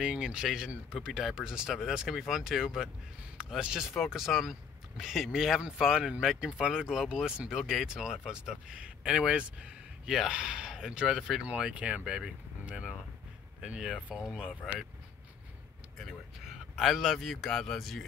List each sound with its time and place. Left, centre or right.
0.0 s speech: right
10.0 s speech: centre
11.4 s speech: right
14.5 s speech: left
16.7 s speech: centre